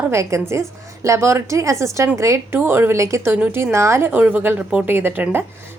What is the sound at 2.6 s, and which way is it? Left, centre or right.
A woman's voice, right.